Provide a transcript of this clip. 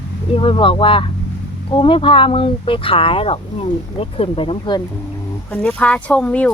อีเพิ่นบอกว่า กูไม่พามึงไปขายหรอกอหยังได้ขึ้นไปน้ำเพิ่น เพิ่นได้พาชมวิว